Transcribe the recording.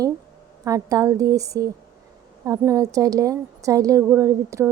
আর তাল দিয়েছি। আপনারা চাইলে চাইলের গুঁড়ার ভিতরেও।